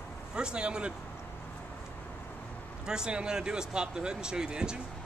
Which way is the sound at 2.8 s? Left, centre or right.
Centre.